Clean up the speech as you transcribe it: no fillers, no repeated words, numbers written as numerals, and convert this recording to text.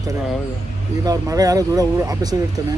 ಈಗ ಅವ್ರ ಮಗ ಯಾರೋ ದೂರ ಊರು ಆಫೀಸಲ್ಲಿ ಇರ್ತಾನೆ.